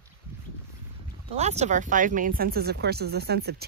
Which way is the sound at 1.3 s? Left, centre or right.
Centre.